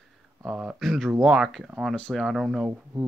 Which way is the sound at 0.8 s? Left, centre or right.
Centre.